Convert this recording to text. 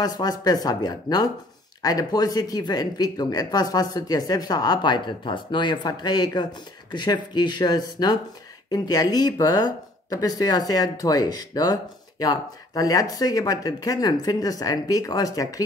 Was besser wird, ne? Eine positive Entwicklung, etwas, was du dir selbst erarbeitet hast, neue Verträge, Geschäftliches, ne? In der Liebe, da bist du ja sehr enttäuscht, ne? Ja, da lernst du jemanden kennen, findest einen Weg aus der Krise.